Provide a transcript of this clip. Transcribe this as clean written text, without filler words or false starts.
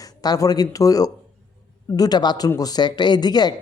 তারপরে কিন্তু দুইটা বাথরুম করছে, একটা এদিকে।